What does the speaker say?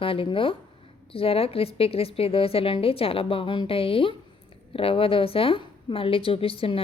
కాలిందో చూసారా. Crispy crispy దోశలండి, చాలా బాగుంటాయి. రవ్వ దోశ మళ్ళీ చూపిస్తున్నా.